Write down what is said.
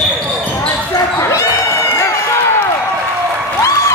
5 seconds. Let's go!